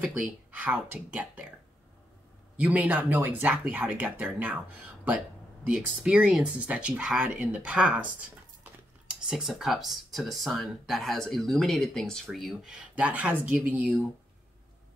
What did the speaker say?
How to get there. You may not know exactly how to get there now, but the experiences that you've had in the past, Six of Cups to the Sun, that has illuminated things for you, that has given you